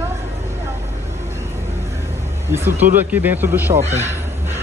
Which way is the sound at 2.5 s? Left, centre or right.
Centre.